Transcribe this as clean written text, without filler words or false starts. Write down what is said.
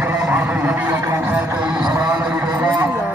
حافظ ضمیر اکرم صاحب، چوہدری سمران علی ڈوگا۔